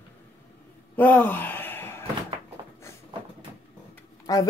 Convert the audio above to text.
Well, I